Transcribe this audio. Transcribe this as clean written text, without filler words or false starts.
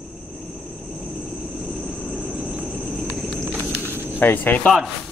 Hei, setan.